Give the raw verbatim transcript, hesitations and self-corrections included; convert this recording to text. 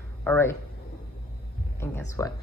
All right. And guess what?